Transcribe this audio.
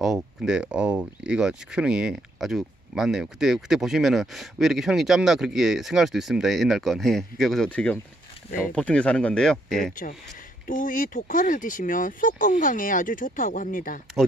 근데 이거 효능이 아주 많네요. 그때 보시면은 왜 이렇게 효능이 짧나 그렇게 생각할 수도 있습니다. 옛날 건. 예. 그래서 지금 네. 보충해서 하는 건데요. 예. 그렇죠. 또 이 독화를 드시면 속 건강에 아주 좋다고 합니다.